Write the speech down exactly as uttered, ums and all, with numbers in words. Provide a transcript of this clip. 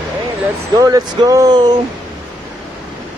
Okay, let's go, let's go!